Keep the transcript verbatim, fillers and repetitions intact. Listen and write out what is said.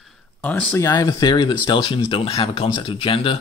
Honestly, I have a theory that Steltians don't have a concept of gender.